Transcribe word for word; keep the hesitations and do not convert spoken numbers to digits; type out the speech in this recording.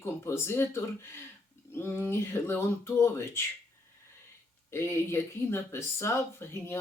Композитор м, Леонтович, е, який написав геніальний.